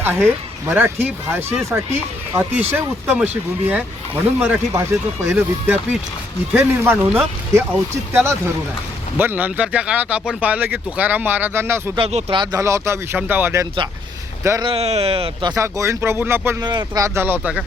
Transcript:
आहे. मराठी भाषेसाठी अतिशय उत्तम अशी भूमी आहे, म्हणून मराठी भाषेचं पहिलं विद्यापीठ इथे निर्माण होणं हे औचित्याला धरून आहे. बरं, नंतरच्या काळात आपण पाहिलं की तुकाराम महाराजांना सुद्धा जो त्रास झाला होता विषमतावाद्यांचा, तर तसा गोविंद प्रभूंना पण त्रास झाला होता का?